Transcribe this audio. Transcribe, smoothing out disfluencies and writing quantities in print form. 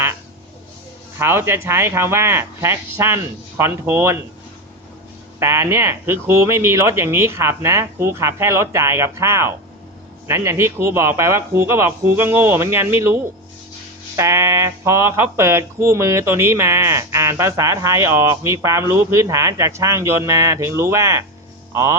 เขาจะใช้คำว่า traction control แต่เนี่ยคือครูไม่มีรถอย่างนี้ขับนะ ครูขับแค่รถจ่ายกับข้าว นั้นอย่างที่ครูบอกไปว่าครูก็บอกครูก็โง่เหมือนกันไม่รู้ แต่พอเขาเปิดคู่มือตัวนี้มา อ่านภาษาไทยออกมีความรู้พื้นฐานจากช่างยนต์มาถึงรู้ว่า อ๋อ